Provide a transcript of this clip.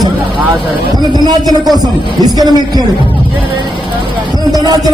తన ధనార్జన కోసం ఇసుకను మెక్కాడు. తన ధనార్జన.